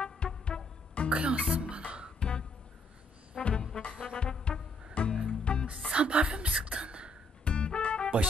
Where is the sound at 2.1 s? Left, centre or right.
Left.